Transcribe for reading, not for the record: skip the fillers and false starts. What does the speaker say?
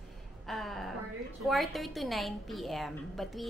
Quarter to 9 p.m. But we